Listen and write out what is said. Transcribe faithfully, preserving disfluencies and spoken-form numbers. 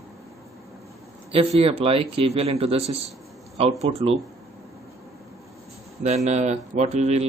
If we apply K V L into this output loop, then uh, what we will